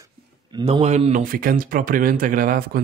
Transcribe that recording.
Não ficando propriamente agradado.